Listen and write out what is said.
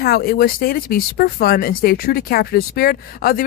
How it was stated to be super fun and stay true to capture the spirit of the